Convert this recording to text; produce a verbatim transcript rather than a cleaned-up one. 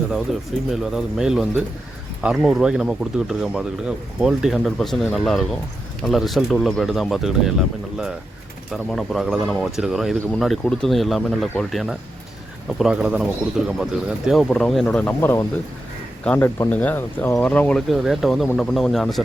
அதாவது ஃபீமேல், அதாவது மேல் வந்து அறநூறுவாய்க்கு நம்ம கொடுத்துக்கிட்டு இருக்கோம் பார்த்துக்கிடுங்க. Quality hundred percent நல்லாயிருக்கும். நல்ல ரிசல்ட் உள்ள பேர்டு தான் பார்த்துக்கிடுங்க. எல்லாமே நல்ல தரமான புறாக்களை தான் நம்ம வச்சுருக்கிறோம். இதுக்கு முன்னாடி கொடுத்ததும் எல்லாமே நல்ல குவாலிட்டியான புறாக்களை தான் நம்ம கொடுத்துருக்கோம் பார்த்துக்கிடுங்க. தேவைப்படுறவங்க என்னோடய நம்பரை வந்து காண்டாக்ட் பண்ணுங்கள். வர்றவங்களுக்கு ரேட்டை வந்து முன்ன பின்ன கொஞ்சம் அனுசரிச்சு.